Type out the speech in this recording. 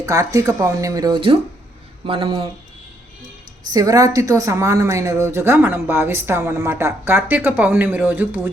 కార్తీక పౌర్ణమి రోజు మనము శివరాత్రితో సమానమైన రోజుగా మనం భావిస్తామన్నమాట. కార్తీక పౌర్ణమి రోజు పూజ.